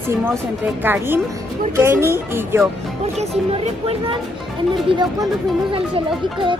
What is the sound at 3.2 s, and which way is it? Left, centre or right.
Speech, centre.